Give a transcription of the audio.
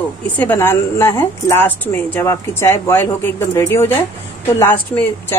इसे बनाना है लास्ट में, जब आपकी चाय बॉयल होके एकदम रेडी हो जाए तो लास्ट में चाय।